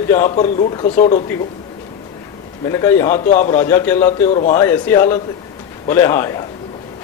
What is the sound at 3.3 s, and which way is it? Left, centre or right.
Speech, left.